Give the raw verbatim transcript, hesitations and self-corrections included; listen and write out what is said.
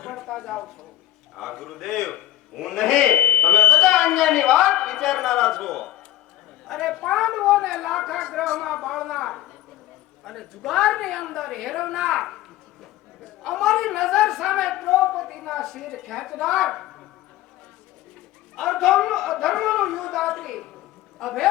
પડતા જાવ છો. હા ગુરુદેવ, હું નહીં, તમે બધા અન્યાયની વાત વિચારનારા છો. અરે પાંડવોને લાખા ગ્રહમાં બાળનાર અને જુગારની અંદર હેરવનાર, અમારી નજર સામે દ્રૌપદીના શિર ખેંચનાર, અધર્મ અધર્મનું યુદ્ધ આદરી અભય.